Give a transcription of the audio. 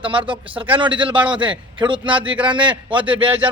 તમારે તો સરકારનો ડીઝલ બાળો છે. ખેડૂતના દીકરાને 2000.